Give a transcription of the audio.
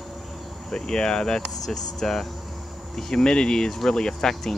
But yeah, that's just, the humidity is really affecting